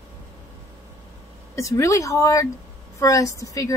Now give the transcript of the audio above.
It's really hard for us to figure